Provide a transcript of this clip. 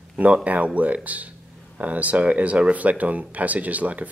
not our works. So as I reflect on passages like